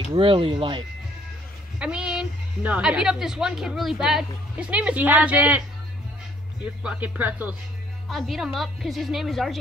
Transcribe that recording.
Really light. I mean, I beat up No, he hasn't. this one kid really bad. His name is He RJ. hasn't. You're fucking pretzels. I beat him up because his name is RJ.